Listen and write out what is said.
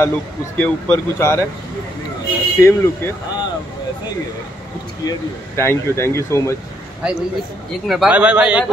Look उसके ऊपर कुछ आ रहा है, सेम लुक है। हाँ ऐसा ही है, कुछ किया नहीं है। Thank you, thank you so much. भाई भाई एक मिनट, भाई भाई भाई।